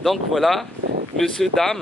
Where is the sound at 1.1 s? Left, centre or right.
Centre.